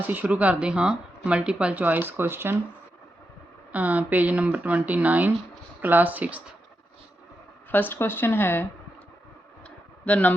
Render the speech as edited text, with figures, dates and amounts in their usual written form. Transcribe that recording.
اسیں شروع کردے ہاں multiple choice question, page number 29, class 6th۔ First question ہے، the number.